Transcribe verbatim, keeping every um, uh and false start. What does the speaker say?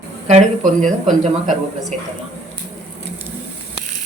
கடுகு பொரிஞ்சதும் கொஞ்சமாக கருவேப்பிலை சேர்த்துடலாம்.